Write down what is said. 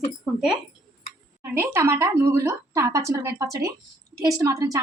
తిప్పుకుంటే అండి టమాటా నూగులు పచ్చిమిరపకాయల పచ్చడి టేస్ట్ మాత్రం.